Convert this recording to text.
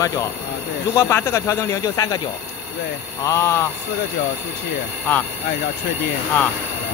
个9。啊，对。如果把这个调成0，就3个9。对。啊。 4个9出去。啊。按一下确定。啊。